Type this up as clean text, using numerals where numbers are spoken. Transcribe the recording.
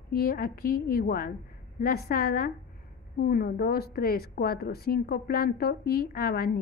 Y aquí igual, lazada, 1, 2, 3, 4, 5, planto y abanico.